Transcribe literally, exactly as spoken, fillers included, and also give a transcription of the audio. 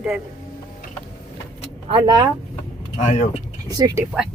Then, ala, Ayaw. Certified.